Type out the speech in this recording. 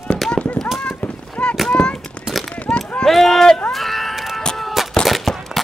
Hit!